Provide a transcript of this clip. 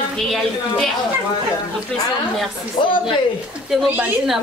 Réalité. Topesi merci Seigneur. Tengo bandi na.